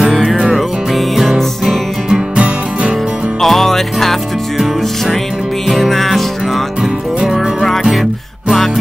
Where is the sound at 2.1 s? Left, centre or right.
Right.